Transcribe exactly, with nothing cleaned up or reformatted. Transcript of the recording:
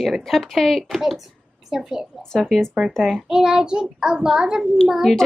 You get a cupcake. It's Sophia's birthday. Sophia's birthday. And I drink a lot of my You did.